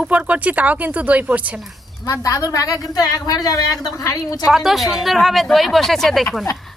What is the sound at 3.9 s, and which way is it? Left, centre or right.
Speech, left.